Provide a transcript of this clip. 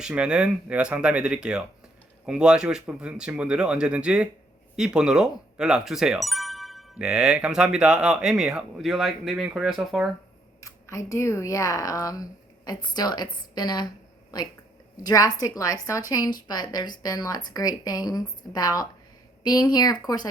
주시면은 내가 상담해 드릴게요. 공부하시고 싶으신 분들은 언제든지 이 번호로 연락 주세요. 네, 감사합니다. Amy, do you like living in Korea so far? I do, yeah. It's been a like drastic lifestyle change, but there's been lots of great things about being here. Of course, I